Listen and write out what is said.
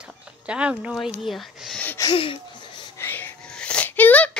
I have no idea. Hey, look!